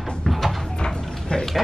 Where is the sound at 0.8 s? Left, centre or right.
Centre.